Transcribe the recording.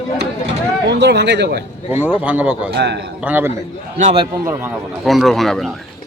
15 ভাঙাই দেবো। 15 ভাঙাবা কয়? হ্যাঁ। ভাঙাবেন না? না ভাই, 15 ভাঙাবো না। 15 ভাঙাবেন না।